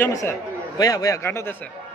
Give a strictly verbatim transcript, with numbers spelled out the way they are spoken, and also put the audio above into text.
ᱢᱮᱥᱮ ᱵᱚᱭᱟ ᱵᱚᱭᱟ ᱜᱟᱸᱰᱚ ᱫᱮᱥᱮ।